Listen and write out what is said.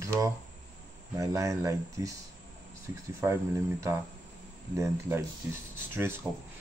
Draw my line like this, 65 millimeter length like this, straight up.